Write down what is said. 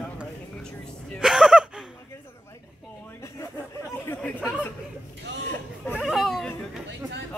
No.